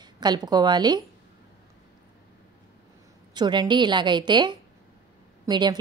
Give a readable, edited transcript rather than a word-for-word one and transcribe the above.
కలుపుకోవాలి. చూడండి, ఇలాగైతే మీడియం.